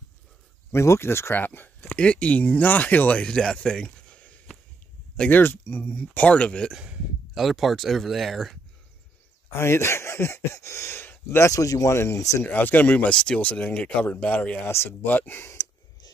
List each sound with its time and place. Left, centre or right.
0.7 s speech: left
1.3 s speech: left
1.8 s speech: centre
7.3 s speech: centre
9.5 s speech: left
11.5 s speech: left
12.4 s speech: left
14.7 s speech: left
15.0 s speech: left